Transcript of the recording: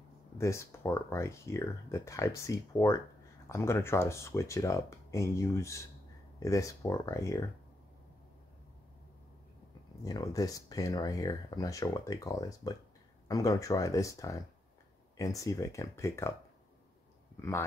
This port right here, the Type-C port, I'm gonna try to switch it up and use this port right here. You know, this pin right here. I'm not sure what they call this, but I'm gonna try this time and see if it can pick up my